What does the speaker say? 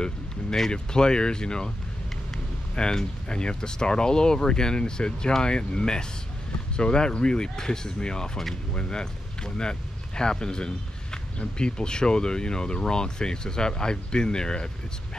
The native players, you know, and you have to start all over again, and it's a giant mess. So that really pisses me off when that happens and people show the, you know, the wrong things, because I've been there. It's